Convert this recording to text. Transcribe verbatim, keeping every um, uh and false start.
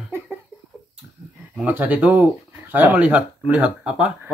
Mengecat itu saya melihat melihat apa?